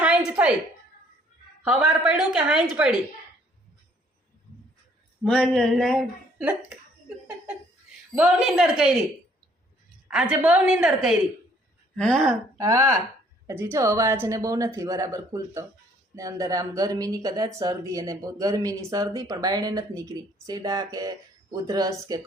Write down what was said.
હાંજ થઈ? હવાર પડ્યું કે હાંજ પડી? મને નહીં. બહુ નીંદર કરી આજે, બહુ નીંદર કરી. હા. હા, હજી જો અવાજ ને બહુ નથી બરાબર ખુલતો ને અંદર આમ ગરમીની કદાચ શરદી, અને ગરમીની શરદી પણ બાયણે નથી નીકળી, સેડા કે ઉધરસ કે.